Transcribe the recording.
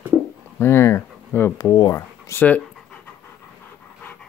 Come here. Good boy. Sit.